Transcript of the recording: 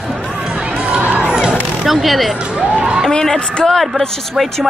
Don't get it. I mean, it's good, but it's just way too much.